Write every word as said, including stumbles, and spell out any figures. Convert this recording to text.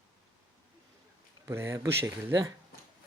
Buraya bu şekilde.